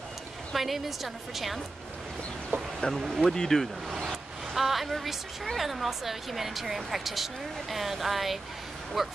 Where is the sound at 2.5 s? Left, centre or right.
Right.